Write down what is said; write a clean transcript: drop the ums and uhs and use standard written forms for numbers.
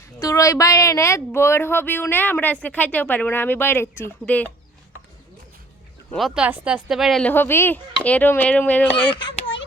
তোর ওই বাইরে নে বউয়ের হবিও নে, আমরা আজকে খাইতেও পারবো না। আমি বাইরে দে, অত আস্তে আস্তে বাইরে হবি, এরম এরম এরম এরম।